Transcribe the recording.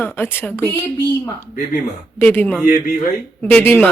আচ্ছা, good. বেবিমা। বেবিমা। বেবিমা। BABY। বেবিমা।